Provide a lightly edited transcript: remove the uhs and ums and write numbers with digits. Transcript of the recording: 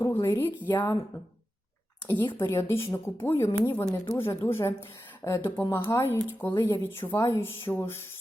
Круглий рік я їх періодично купую, мені вони дуже-дуже допомагають, коли я відчуваю, що